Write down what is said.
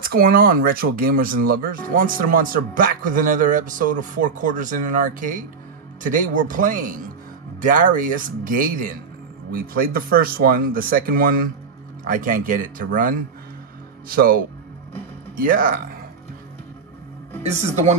What's going on, retro gamers and lovers? Lonster Monster back with another episode of Four Quarters in an Arcade. Today we're playing Darius Gaiden. We played the first one. The second one, I can't get it to run. So, yeah. This is the one